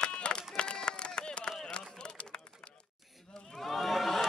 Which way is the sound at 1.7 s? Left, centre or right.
Left.